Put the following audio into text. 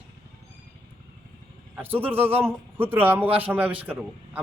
আর চতুর্থতম সূত্র আমাকে আসামে আবিষ্কার হবো।